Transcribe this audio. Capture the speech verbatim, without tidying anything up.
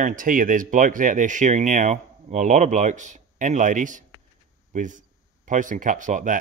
Guarantee you there's blokes out there shearing now, well, a lot of blokes and ladies, with post and cups like that.